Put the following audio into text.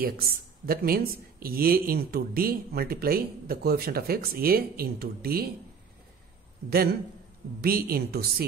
That means A into D multiply the coefficient of x, A into D, then B into C.